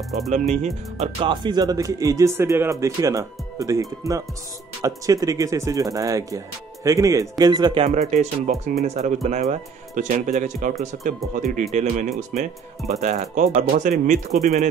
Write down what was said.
Problem नहीं है। और काफ़ी ज़्यादा देखिए एजेस से भी अगर आप देखिएगा ना तो देखिए कितना अच्छे तरीके से इसे जो बनाया गया है, है कि नहीं गाइस। गाइस इसका camera test unboxing मैंने सारा कुछ बनाया हुआ है, तो चैनल पे जाकर चेकआउट कर सकते हो। बहुत ही डिटेल में मैंने उसमें बताया है आपको, और बहुत सारे मिथ को भी मैंने।